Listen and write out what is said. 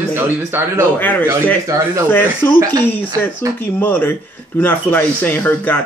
Don't even start it over. Don't even start it over. Satsuki mother do not feel like saying her.